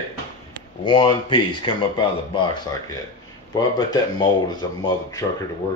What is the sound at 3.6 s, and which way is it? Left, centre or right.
Speech, centre.